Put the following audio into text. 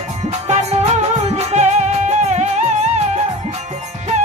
মানুষ।